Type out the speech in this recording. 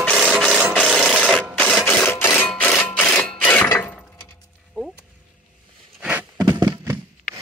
Oh.